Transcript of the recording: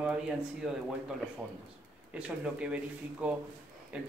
No habían sido devueltos los fondos. Eso es lo que verificó el